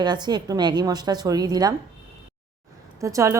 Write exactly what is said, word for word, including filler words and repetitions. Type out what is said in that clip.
গেছে, একটু ম্যাগি মশলা ছড়িয়ে দিলাম। তো চলো।